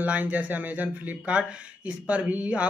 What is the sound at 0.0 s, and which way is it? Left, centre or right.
Speech, right.